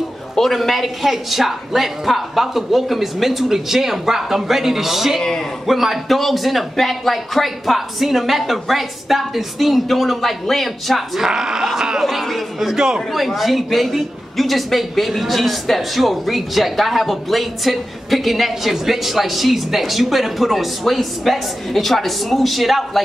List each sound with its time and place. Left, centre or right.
0.4 s a man's voice: centre
6.0 s speech: centre
11.1 s speech: right
12.0 s speech: centre
12.5 s speech: centre
13.1 s speech: centre